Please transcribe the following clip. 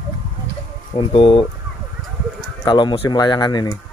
Untuk kalau musim layangan ini.